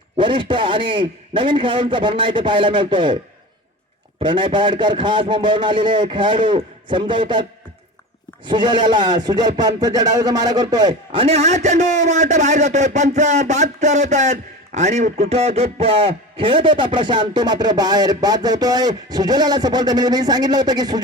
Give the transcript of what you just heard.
वरिष्ठ आणि नवीन खेळाडूंचा भरणा इथे पाहायला मिळतोय. प्रणय पराडकर खास मुंबईवरून आलेले खेळाडू समजवतात सुजल याला. सुजल पंचाच्या डावीचा मारा करतोय आणि हा चेंडू मात्र बाहेर जातोय. पंच बाद करत आहेत आणि कुठं जो खेळत होता प्रशांत, तो मात्र बाहेर बाद जातोय. सुजलाला सफलता मिळाली. मी सांगितलं होतं की सुजल.